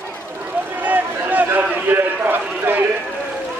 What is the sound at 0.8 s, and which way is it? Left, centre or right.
Run, right.